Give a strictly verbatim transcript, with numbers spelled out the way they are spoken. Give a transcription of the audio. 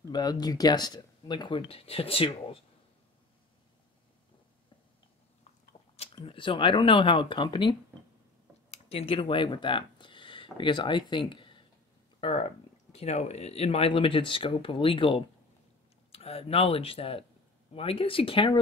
Well, you guessed it, liquid Tootsie Rolls. So I don't know how a company can get away with that, because I think, or, you know, in my limited scope of legal uh, knowledge that, well, I guess you can't really.